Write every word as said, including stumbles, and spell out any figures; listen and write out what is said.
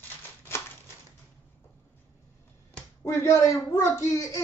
We've got a rookie.